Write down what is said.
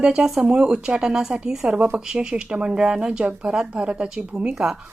च्या समूळ उच्चाटनासाठी सर्वपक्षीय शिष्टमंडळानं जगभरात भारताची भूमिका.